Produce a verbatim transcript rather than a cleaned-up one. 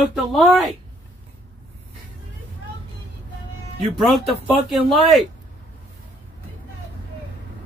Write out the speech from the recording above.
The light! You broke the fucking light!